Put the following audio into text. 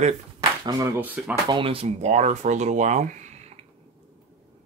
I'm gonna go sit my phone in some water for a little while.